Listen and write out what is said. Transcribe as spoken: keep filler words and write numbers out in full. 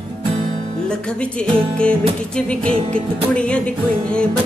लखां विच एक है, मिट्टी च भी केक, तू कुड़ियां दी क्वीन है।